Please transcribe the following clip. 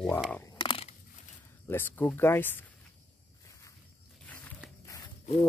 Wow. Let's go guys.